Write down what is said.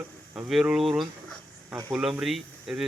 वेरूळवरून Phulambri.